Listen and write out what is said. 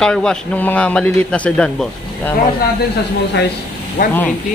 Car wash ng mga maliliit na sedan, boss? Price natin sa small size, 120.